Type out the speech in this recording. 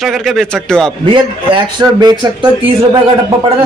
करके बेच सकते हो आप। भैया एक्स्ट्रा बेच सकते हो, 30 रुपए का डब्बा पड़ेगा।